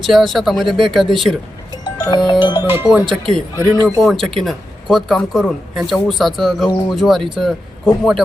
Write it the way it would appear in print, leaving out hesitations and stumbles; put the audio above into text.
च्या शेतामध्ये बेकायदेशीर पवनचक्की, रिन्यू पवनचक्कीनं खोदकाम करून यांच्या ऊसाचं, गहू, ज्वारीचं खूप मोठ्या.